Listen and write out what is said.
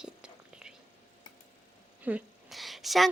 Hı. Sən.